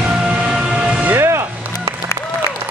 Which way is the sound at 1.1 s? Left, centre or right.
Right.